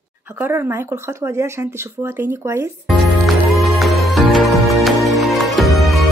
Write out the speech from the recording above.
هكرر معاكم الخطوة دي عشان تشوفوها تاني كويس.